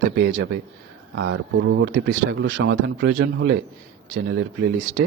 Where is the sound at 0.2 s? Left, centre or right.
Right.